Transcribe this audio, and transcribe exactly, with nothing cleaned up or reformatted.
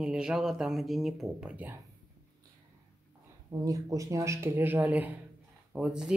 Не лежала там, где ни попадя. У них вкусняшки лежали вот здесь.